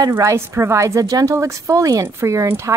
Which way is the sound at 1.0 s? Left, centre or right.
Right.